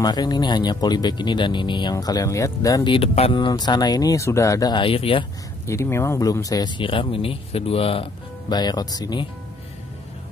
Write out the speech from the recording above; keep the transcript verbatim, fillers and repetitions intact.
Kemarin ini hanya polybag ini dan ini yang kalian lihat, dan di depan sana ini sudah ada air ya. Jadi memang belum saya siram ini kedua baerots ini.